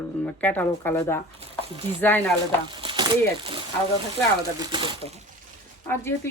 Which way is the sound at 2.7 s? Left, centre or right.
Centre.